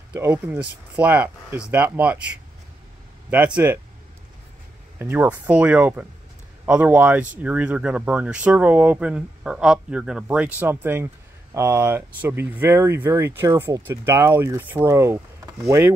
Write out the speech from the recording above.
to open this flap is that much. That's it. And you are fully open. Otherwise, you're either going to burn your servo open or up, you're going to break something. So be very, very careful to dial your throw way,